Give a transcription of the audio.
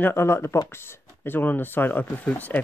I like the box. It's all on the side, Open Fruits.